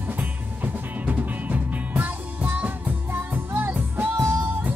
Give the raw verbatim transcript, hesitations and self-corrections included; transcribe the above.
Águila mirando al sol.